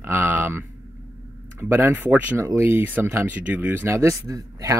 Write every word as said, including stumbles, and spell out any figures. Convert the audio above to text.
Um, but unfortunately, sometimes you do lose. Now, this